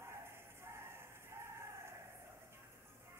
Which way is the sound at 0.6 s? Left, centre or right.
Right.